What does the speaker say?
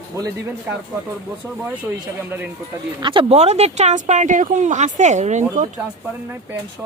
বলে দিবেন কার কত বছর বয়স, ওই হিসাবে আমরা রেনকোটটা দিয়ে দিই। আচ্ছা, বড়দের ট্রান্সপারেন্ট এরকম আছে রেনকোট? ট্রান্সপারেন্ট নাই, প্যান্ট।